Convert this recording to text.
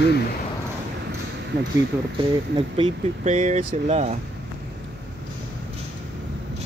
Yun. Nagpe-prepare sila.